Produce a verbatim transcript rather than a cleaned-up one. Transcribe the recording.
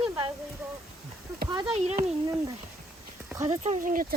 말고 이거 그 과자 이름이 있는데 과자처럼 생겼지.